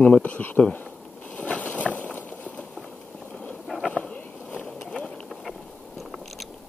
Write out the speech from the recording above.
На метър срещу тебе.